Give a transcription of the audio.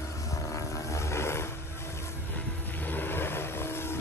(no speech)